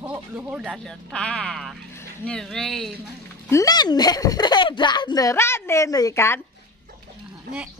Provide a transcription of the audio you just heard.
Luho da ta. Ne re ma. Ne ne re da ne ra ne ne kan. Ne.